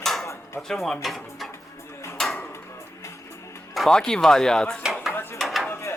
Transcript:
A czemu mam nie zrobić? Paki wariat. Zobaczymy, panowie.